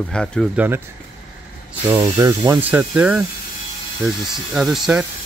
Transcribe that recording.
Had to have done it. So there's one set there. There's this other set.